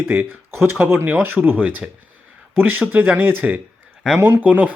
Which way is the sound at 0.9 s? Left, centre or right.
Right.